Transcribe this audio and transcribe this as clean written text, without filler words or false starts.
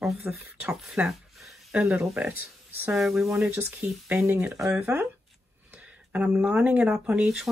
of the top flap a little bit. So we want to just keep bending it over, and I'm lining it up on each one.